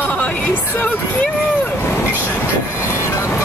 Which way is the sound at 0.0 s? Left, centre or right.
Left.